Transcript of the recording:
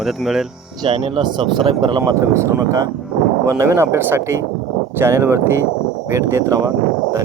मदत मिळेल. चॅनेलला सबस्क्राईब करायला मात्र विसरू नका व नवीन अपडेटसाठी चॅनेलवरती भेट देत राहा. धन्यवाद.